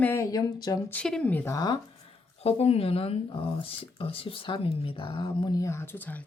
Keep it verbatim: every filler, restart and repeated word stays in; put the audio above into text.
영 점 칠입니다. 호복류는 어, 십삼입니다. 무늬 아주 잘.